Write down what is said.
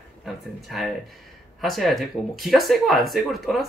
아무튼 잘 하셔야 되고, 뭐 기가 세고 안 세고를 떠나서.